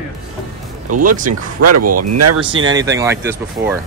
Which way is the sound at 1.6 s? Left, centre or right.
Right.